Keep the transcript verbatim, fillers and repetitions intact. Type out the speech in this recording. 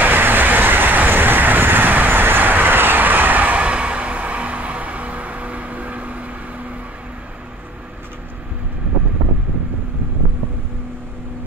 (no speech)